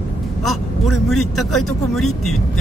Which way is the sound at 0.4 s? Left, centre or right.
Centre.